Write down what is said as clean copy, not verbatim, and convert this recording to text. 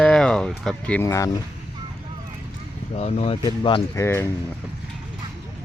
วกับทีมงาน สาวน้อยเพชรบ้านแพงนะครับ